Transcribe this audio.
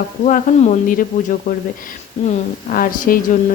কাকু এখন মন্দিরে পুজো করবে, আর সেই জন্য।